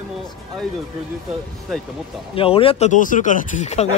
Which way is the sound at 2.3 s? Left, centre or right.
Left.